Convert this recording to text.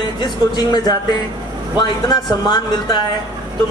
जिस कोचिंग में जाते हैं वहाँ इतना सम्मान मिलता है। तो।